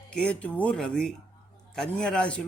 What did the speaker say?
కేతువు, రవి కన్యరాశిలో.